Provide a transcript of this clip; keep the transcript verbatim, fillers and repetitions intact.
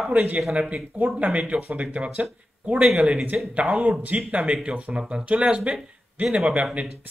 তারপরে যে এখানে আপনি কোড নামে একটি অপশন দেখতে পাচ্ছেন, কোডে গেলে নিচে ডাউনলোড জিপ নামে একটি অপশন আপনার চলে আসবে। দেন এভাবে আপনি